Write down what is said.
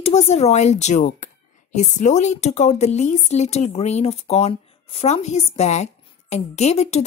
It was a royal joke. He slowly took out the least little grain of corn from his bag and gave it to